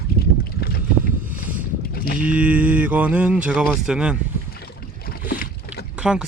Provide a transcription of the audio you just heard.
이거는 제가 봤을 때는 크랑크.